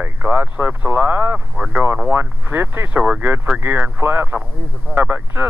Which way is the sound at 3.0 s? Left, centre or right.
Right.